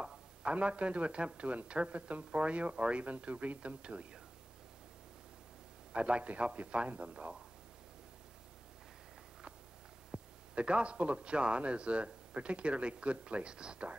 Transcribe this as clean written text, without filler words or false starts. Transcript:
I'm not going to attempt to interpret them for you or even to read them to you. I'd like to help you find them, though. The Gospel of John is a particularly good place to start.